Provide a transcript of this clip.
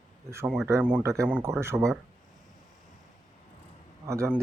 এই সময়টায় মনটা কেমন করে সবার। আজান।